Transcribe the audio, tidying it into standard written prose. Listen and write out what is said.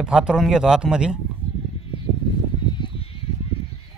फातरून घेतो आतमध्ये.